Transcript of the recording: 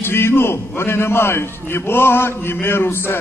Війну, вони не мають ні Бога, ні миру в серці.